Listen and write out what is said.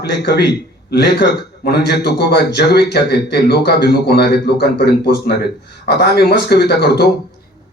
आपले कवी, लेखक म्हणून जे तुकोबा जगविख्यात आहेत, ते लोकाभिमुख होणार आहेत, लोकांपर्यंत पोहोचणार आहेत. आता आम्ही मस्त कविता करतो.